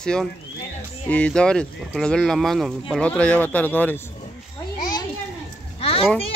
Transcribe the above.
Y Doris, porque le duele la mano. Para la otra ya va a estar Doris. Ah, sí.